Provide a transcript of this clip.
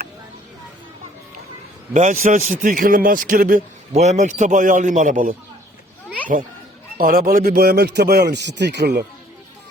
Ben sana stickerlı maskeli bir boyama kitabı ayarlayayım arabalı. Ne? Arabalı bir boyama kitabı ayarlayayım stickerlı.